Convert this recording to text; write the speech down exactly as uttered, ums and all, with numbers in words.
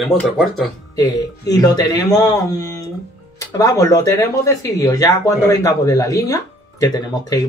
Tenemos otro cuarto. Eh, y lo tenemos, vamos, lo tenemos decidido ya cuando vengamos de la línea, que tenemos que ir.